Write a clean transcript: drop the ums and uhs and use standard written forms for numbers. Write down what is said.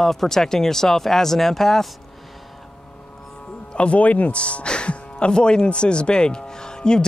Of protecting yourself as an empath, avoidance. Avoidance is big. You